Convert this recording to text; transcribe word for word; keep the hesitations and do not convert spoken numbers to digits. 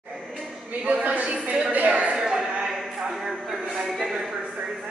Maybe that's why she stood there. When I got here for, I did my first thirty.